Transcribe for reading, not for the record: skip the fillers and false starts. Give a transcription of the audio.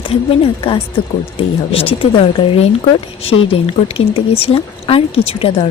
থাকবে না, কাজ তো করতেই হবে। বৃষ্টিতে দরকার রেনকোট, সেই রেনকোট কিনতে গেছিলাম। আর কিছুটা দরকার।